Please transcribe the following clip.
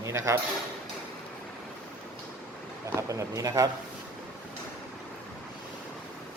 นี้นะครับ เป็นแบบนี้นะครับ